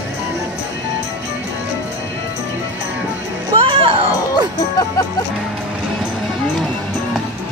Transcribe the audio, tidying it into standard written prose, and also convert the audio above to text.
Wow!